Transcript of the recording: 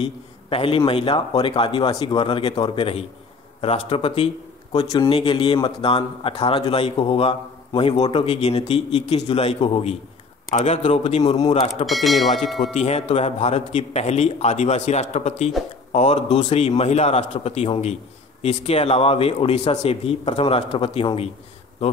पहली महिला और एक आदिवासी गवर्नर के तौर पर रही। राष्ट्रपति को चुनने के लिए मतदान 18 जुलाई को होगा, वहीं वोटों की गिनती 21 जुलाई को होगी। अगर द्रौपदी मुर्मू राष्ट्रपति निर्वाचित होती हैं तो वह भारत की पहली आदिवासी राष्ट्रपति और दूसरी महिला राष्ट्रपति होंगी। इसके अलावा वे उड़ीसा से भी प्रथम राष्ट्रपति होंगी।